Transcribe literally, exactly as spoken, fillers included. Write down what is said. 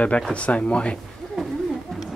Go back the same way.